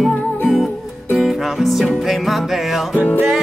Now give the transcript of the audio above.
Promise you'll pay my bail.